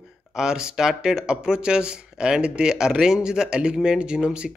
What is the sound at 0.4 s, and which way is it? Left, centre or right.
Speech, centre.